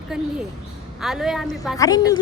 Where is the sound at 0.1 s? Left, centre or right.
Centre.